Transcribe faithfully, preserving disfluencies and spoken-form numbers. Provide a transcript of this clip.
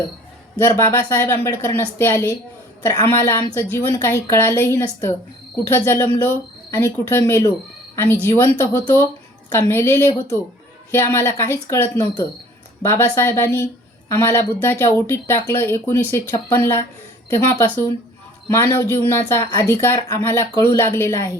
जर बाबासाहेब आंबेडकर नसते आले तर आम्हाला आमचं जीवन काही कळालंही नसतं. कुठं जन्मलो आणि कुठं मेलो, आम्ही जिवंत होतो का मेलेले होतो हे आम्हाला काहीच कळत नव्हतं. बाबासाहेबांनी आम्हाला बुद्धाच्या ओटीत टाकलं एकोणीसशे छप्पनला. तेव्हापासून मानव जीवनाचा अधिकार आम्हाला कळू लागलेला आहे.